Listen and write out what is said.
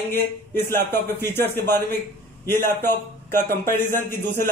इस लैपटॉप के फीचर्स के बारे में, ये लैपटॉप का कंपैरिजन की दूसरे।